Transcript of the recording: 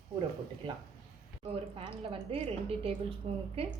ஊற போட்டுக்கலாம். இப்போ ஒரு பேனில் வந்து 2 டேபிள் ஸ்பூனுக்கு.